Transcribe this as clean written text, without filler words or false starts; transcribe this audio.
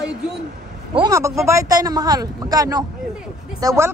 Yun. Oo nga, magbabayad tayo ng mahal. Magkano? The